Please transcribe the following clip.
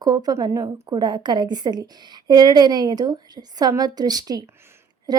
ಕೋಪವನ್ನು ಕೂಡ ಕರಗಿಸಲಿ. ಎರಡನೆಯದು ಸಮದೃಷ್ಟಿ.